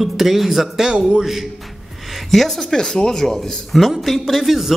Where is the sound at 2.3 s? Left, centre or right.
Centre.